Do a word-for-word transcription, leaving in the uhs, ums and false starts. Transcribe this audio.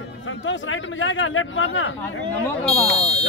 संतोष right में जाएगा, left मारना।